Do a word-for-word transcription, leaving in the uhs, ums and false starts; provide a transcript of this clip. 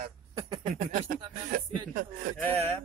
Festa da melancia de noite. É.